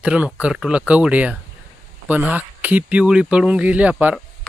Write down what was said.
मित्रांनो, करटूला कवड्या पण अख्खी पिवळी पडून गेली पार.